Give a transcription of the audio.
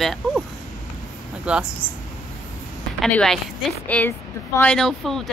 Ooh, my glasses. Anyway, this is the final full day.